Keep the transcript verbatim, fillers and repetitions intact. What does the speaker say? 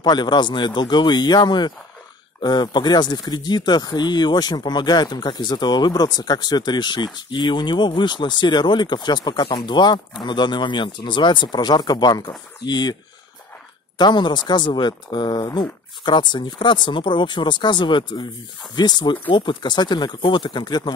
Попали в разные долговые ямы, погрязли в кредитах и, в общем, помогает им, как из этого выбраться, как все это решить. И у него вышла серия роликов, сейчас пока там два на данный момент, называется «Прожарка банков». И там он рассказывает, ну, вкратце, не вкратце, но, в общем, рассказывает весь свой опыт касательно какого-то конкретного